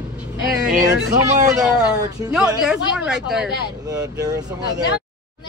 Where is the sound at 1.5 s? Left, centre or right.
Centre.